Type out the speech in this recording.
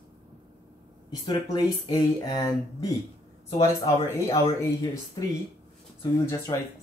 is to replace A and B. So what is our A? Our A here is 3. So we will just write